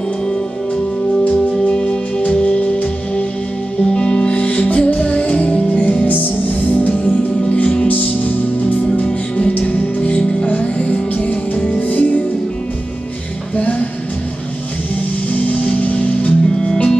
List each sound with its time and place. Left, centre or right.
1.6 s music: left
6.0 s music: left
6.6 s music: left
7.4 s music: left
7.9 s music: left
11.5 s music: left
11.9 s music: left
13.6 s music: left
15.3 s music: left
16.4 s music: centre